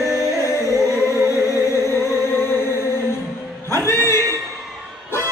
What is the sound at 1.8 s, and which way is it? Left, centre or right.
Music, left.